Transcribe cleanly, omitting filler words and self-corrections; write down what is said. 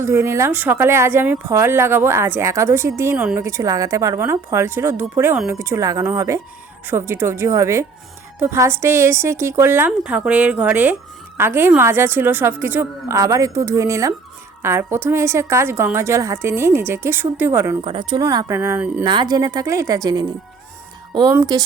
ধুয়ে নিলাম। সকালে আজ আমি ফল লাগাবো, আজ একাদশীর দিন অন্য কিছু লাগাতে পারবো না, ফল ছিল, দুপুরে অন্য কিছু লাগানো হবে, সবজি টবজি হবে। তো ফার্স্টে এসে কি করলাম, ঠাকুরের ঘরে আগেই মাজা ছিল সব কিছু, আবার একটু ধুয়ে নিলাম। আর প্রথমে এসে কাজ গঙ্গা জল হাতে নিয়ে নিজেকে শুদ্ধিকরণ করা। চলুন, আপনারা না জেনে থাকলে এটা জেনে নিন। ওম কেশ।